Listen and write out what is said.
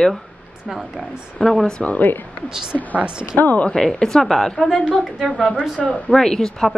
Smell it, guys. I don't want to smell it. Wait. It's just like plastic. Oh, okay. It's not bad. Oh, then look, they're rubber, so. Right, you can just pop it.